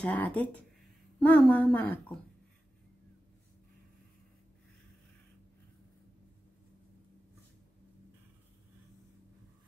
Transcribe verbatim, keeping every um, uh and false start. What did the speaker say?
مساعدة ماما معكم.